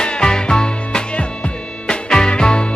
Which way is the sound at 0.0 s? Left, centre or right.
Left.